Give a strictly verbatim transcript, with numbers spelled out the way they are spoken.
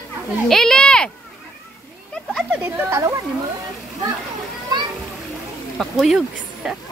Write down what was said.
Ili! Ato, ato dito, talawan nimo. Pakuyog.